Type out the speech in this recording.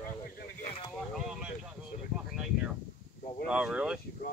Oh, really?